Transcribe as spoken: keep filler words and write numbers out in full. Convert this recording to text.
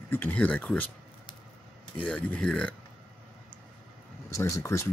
You can hear that crisp. Yeah, you can hear that. It's nice and crispy.